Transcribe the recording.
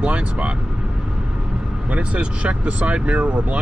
Blind spot. When it says check the side mirror or blind